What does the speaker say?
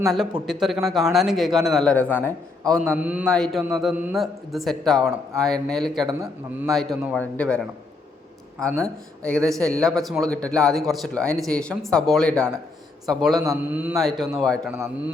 നല്ല പൊട്ടിത്തെറിക്കണ കാണാനും കേൾക്കാനും നല്ല രസമാണ്. അത് നന്നായിട്ടൊന്ന് അതൊന്ന് ഇത് സെറ്റാവണം. ആ എണ്ണയിൽ കിടന്ന് നന്നായിട്ടൊന്ന് വഴണ്ടി വരണം. അന്ന് ഏകദേശം എല്ലാ പച്ചമുളകും ഇട്ടിട്ടില്ല, ആദ്യം കുറച്ചിട്ടുള്ളൂ. അതിന് ശേഷം സബോള ഇടാണ്. സബോള നന്നായിട്ടൊന്ന് വഴറ്റണം.